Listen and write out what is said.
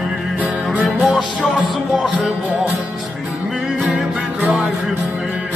Віримо, що зможемо звільнити край від них.